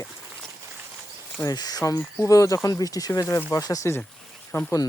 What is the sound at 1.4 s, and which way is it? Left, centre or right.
Speech, left.